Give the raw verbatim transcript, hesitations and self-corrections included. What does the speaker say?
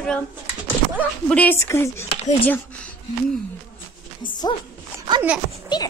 Bunu buraya koyacağım. Hmm. Nasıl? Anne bir.